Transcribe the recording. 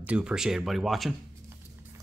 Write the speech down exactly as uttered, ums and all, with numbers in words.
Do appreciate everybody watching.